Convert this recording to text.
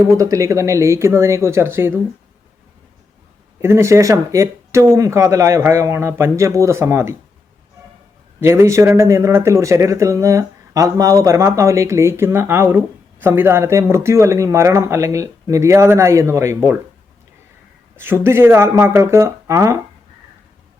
പഞ്ചഭൂതത്തിലേക്ക് തന്നെ ലയിക്കുന്നതിനെക്കുറിച്ച് ചർച്ച ചെയ്തു. ഇതിനുശേഷം ഏറ്റവും കാതലായ ഭാഗമാണ് പഞ്ചഭൂത സമാധി. ജഗദീശ്വരന്റെ നിയന്ത്രണത്തിൽ ഒരു ശരീരത്തിൽ നിന്ന് ആത്മാവ് പരമാത്മാവിലേക്ക് ലയിക്കുന്ന ആ ഒരു സംവിധാനത്തെ മൃത്യു അല്ലെങ്കിൽ മരണം അല്ലെങ്കിൽ നിര്യാതനായി എന്ന് പറയുമ്പോൾ, ശുദ്ധി ചെയ്ത ആത്മാക്കൾക്ക് ആ